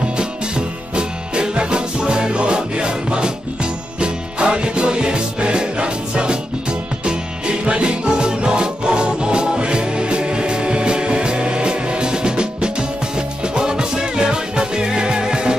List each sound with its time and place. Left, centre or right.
0.2 s music: right